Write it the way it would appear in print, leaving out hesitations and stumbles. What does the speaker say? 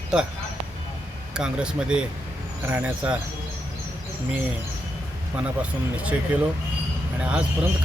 आता काँग्रेसमध्ये राहण्याचा मी मनापासून निश्चय केलो आणि आजपर्यंत.